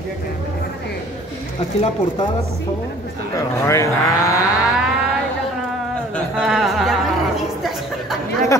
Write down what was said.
Aquí la portada, por favor. Ay, ay.